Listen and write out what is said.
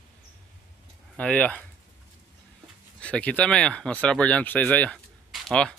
Aí, ó. Isso aqui também, ó. Mostrar por dentro pra vocês aí, ó. Ó.